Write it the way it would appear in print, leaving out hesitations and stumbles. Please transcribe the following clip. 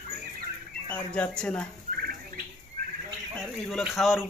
আর যাচ্ছে না। আর এগুলো খাওয়ার।